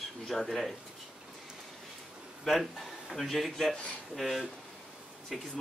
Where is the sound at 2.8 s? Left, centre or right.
Centre.